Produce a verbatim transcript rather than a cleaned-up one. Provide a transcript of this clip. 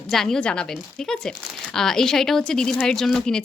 জানিও জানাবেন, ঠিক আছে? এই শাড়িটা হচ্ছে দিদি ভাইয়ের জন্য কিনেছি।